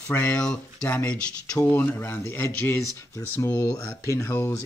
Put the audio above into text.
Frail, damaged, torn around the edges. There are small pinholes.